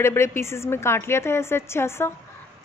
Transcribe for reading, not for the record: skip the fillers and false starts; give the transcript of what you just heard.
बड़े बड़े पीसेस में काट लिया था ऐसे अच्छा सा।